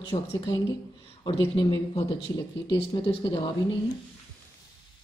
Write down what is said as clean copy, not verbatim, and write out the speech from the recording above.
शौक से खाएंगे और देखने में भी बहुत अच्छी लगती है। टेस्ट में तो इसका जवाब ही नहीं है।